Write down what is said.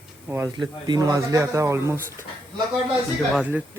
वाजले 3 वाजले आता ऑलमोस्ट, म्हणजे वाजले.